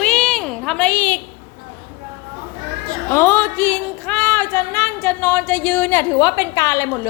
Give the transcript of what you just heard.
วิ่งทำอะไรอีก เออกินข้าวจะนั่งจะนอนจะยืนเนี่ยถือว่าเป็นการอะไรหมดเลย